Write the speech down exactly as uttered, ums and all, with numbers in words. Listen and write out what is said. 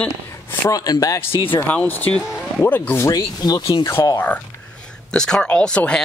Front and back seats are houndstooth. What a great looking car. This car also has